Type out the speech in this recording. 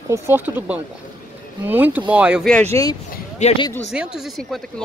Conforto do banco. Muito bom. Eu viajei 250 km.